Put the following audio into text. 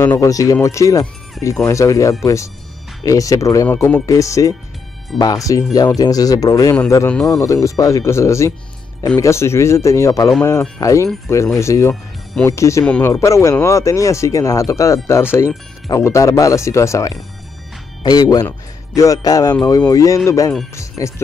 No consigue mochila y con esa habilidad pues ese problema como que se va así, ya no tienes ese problema, andar no tengo espacio y cosas así. En mi caso, si hubiese tenido a Paloma ahí, pues me hubiese ido muchísimo mejor. Pero bueno, no la tenía, así que nada, toca adaptarse ahí a botar balas y toda esa vaina. Y bueno, yo acá me voy moviendo, vean, esto.